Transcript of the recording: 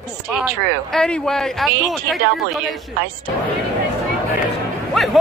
Stay true. Anyway, Abdul, thank you for your donation. I still. Wait, hold.